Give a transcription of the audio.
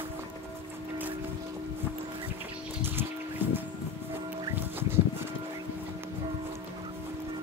(no speech)